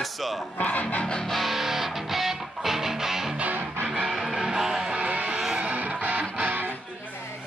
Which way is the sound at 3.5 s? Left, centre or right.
Right.